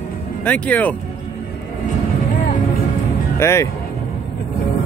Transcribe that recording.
Thank you. Hey.